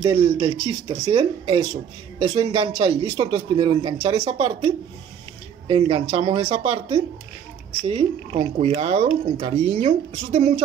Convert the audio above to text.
Del shifter, ¿sí ven? Eso engancha ahí, ¿listo? Entonces primero enganchar esa parte, enganchamos esa parte, ¿sí? Con cuidado, con cariño. Eso es de mucha